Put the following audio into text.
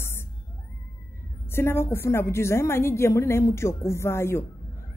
Sinaba kufuna bujulizi, naye manyi gye muli, naye mutya okuvaayo.